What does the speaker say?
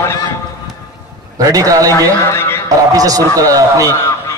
Ready करा लेंगे और अभी से शुरू कर अपनी।